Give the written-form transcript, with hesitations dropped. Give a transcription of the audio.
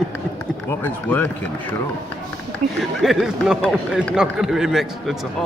What is working? Shut up. It's not going to be mixed at all.